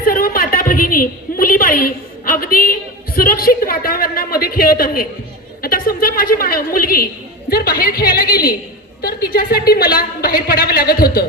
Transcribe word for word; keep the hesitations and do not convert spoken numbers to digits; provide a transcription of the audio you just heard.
सर्व माता भगिनी, मुलीबाळी अगदी सुरक्षित वातावरणामध्ये खेळत आहेत. आता समजा माझी मा- मुलगी जर बाहेर खेळायला गेली तर तिच्यासाठी मला बाहेर पडावं लागत होतं.